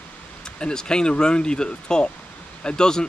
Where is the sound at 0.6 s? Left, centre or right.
Centre.